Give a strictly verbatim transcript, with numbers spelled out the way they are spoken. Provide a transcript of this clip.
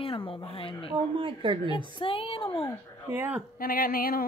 Animal behind me. Oh my goodness. It's an animal. Yeah. And I got an animal.